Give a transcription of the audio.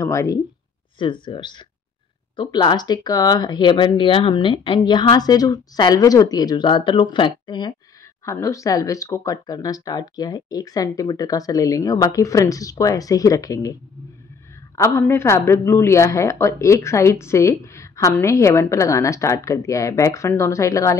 हमारी सिजर्स। तो प्लास्टिक का हेयर बैंड लिया हमने एंड यहाँ से जो सैल्वेज होती है जो ज़्यादातर लोग फेंकते हैं, हमने उस सैल्वेज को कट करना स्टार्ट किया है। 1 सेंटीमीटर का सा ले लेंगे और बाकी फ्रिंजेस को ऐसे ही रखेंगे। अब हमने फैब्रिक ग्लू लिया है और एक साइड से हमने हेयर बैंड पर लगाना स्टार्ट कर दिया है। बैक फ्रंट दोनों साइड लगा।